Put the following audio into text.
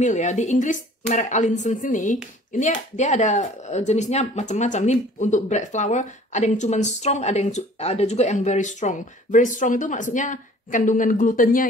Ya, di Inggris merek Allinsons ini dia ada jenisnya macam-macam. Ini untuk bread flour ada yang cuman strong, ada juga yang very strong. Very strong itu maksudnya kandungan glutennya.